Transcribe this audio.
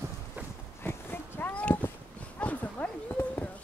Good job. That was a large girl.